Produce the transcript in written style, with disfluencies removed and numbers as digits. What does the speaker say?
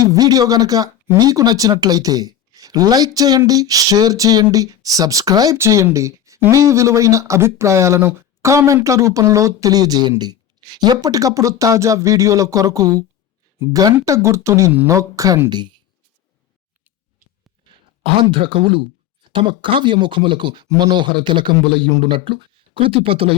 Video గనక మీకు నచ్చినట్లయితే లైక్ చేయండి, షేర్ చేయండి, సబ్స్క్రైబ్ చేయండి. మీ విలువైన అభిప్రాయాలను కామెంట్ల రూపంలో తెలియజేయండి. ఎప్పటికప్పుడు తాజా వీడియోల కొరకు గంట గుర్తుని నొక్కండి. ఆంధ్ర కవులు తమ కావ్యముఖములకు మనోహర తిలకంబులయ్యుండునట్లు కృతిపతుల.